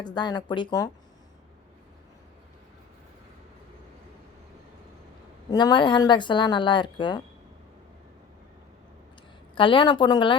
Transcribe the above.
தான் எனக்கு பிடிக்கும். இந்த மாதிரி ஹேண்ட்பேக்ஸ் எல்லாம் நல்லா இருக்குது. கல்யாண பொண்ணுங்கள்லாம்.